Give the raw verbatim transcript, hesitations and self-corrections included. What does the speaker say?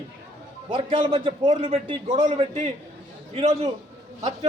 వర్గాల మధ్య పోర్లు పెట్టి, గొడవలు పెట్టి ఈరోజు హత్య.